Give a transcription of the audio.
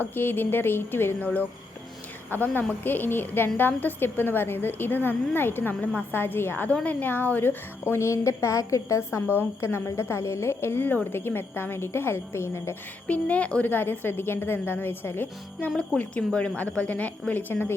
ഒക്കെ ഇതിന്റെ റേറ്റ് വരുന്നുള്ളൂ. അപ്പം നമുക്ക് ഇനി രണ്ടാമത്തെ സ്റ്റെപ്പ് എന്ന് പറയുന്നത് ഇത് നന്നായിട്ട് നമ്മൾ മസാജ് ചെയ്യുക. അതുകൊണ്ട് തന്നെ ആ ഒരു ഒനിയന്റെ പാക്ക് ഇട്ട സംഭവമൊക്കെ നമ്മളുടെ തലയിൽ എല്ലായിടത്തേക്കും എത്താൻ വേണ്ടിയിട്ട് ഹെൽപ്പ് ചെയ്യുന്നുണ്ട്. പിന്നെ ഒരു കാര്യം ശ്രദ്ധിക്കേണ്ടത് എന്താണെന്ന് വെച്ചാൽ, നമ്മൾ കുളിക്കുമ്പോഴും അതുപോലെ തന്നെ വെളിച്ചെണ്ണ.